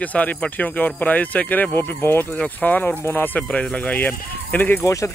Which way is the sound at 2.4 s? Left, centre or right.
Left.